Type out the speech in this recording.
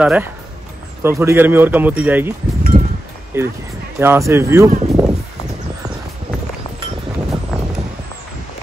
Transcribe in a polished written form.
आ रहा है, तो अब थोड़ी गर्मी और कम होती जाएगी। ये देखिए यहाँ से व्यू।